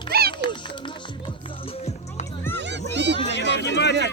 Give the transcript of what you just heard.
Дима, внимательно.